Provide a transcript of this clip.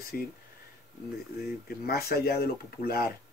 Decir que más allá de lo popular.